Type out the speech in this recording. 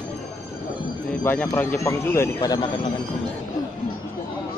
Ini banyak orang Jepang juga nih pada makan-makan sini.